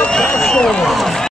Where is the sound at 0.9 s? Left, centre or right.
Centre.